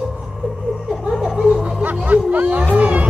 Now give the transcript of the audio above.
แต่ว่าอย่างเงี้ยอย่างเงี้ยอย่างเงี้ย